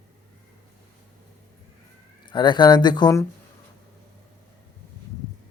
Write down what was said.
আর এখানে দেখুন।